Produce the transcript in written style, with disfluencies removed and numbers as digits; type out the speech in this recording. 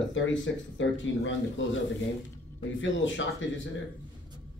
A 36-13 run to close out the game. You feel a little shocked as you sit here?